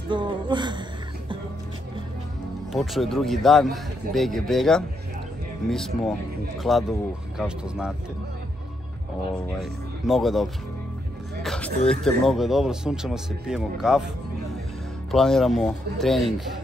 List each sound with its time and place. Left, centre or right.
0.1 s a sound: centre
2.7 s speech: centre
9.6 s speech: centre
15.0 s speech: centre